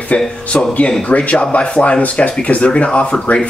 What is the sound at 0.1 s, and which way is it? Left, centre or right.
Speech, left.